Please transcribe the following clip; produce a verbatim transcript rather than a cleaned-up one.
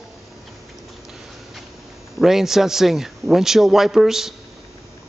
Rain sensing windshield wipers.